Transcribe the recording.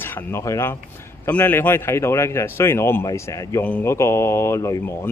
塵落去啦。咁咧你可以睇到咧，其實雖然我唔係成日用嗰個濾網。